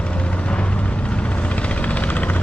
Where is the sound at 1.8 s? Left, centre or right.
Left.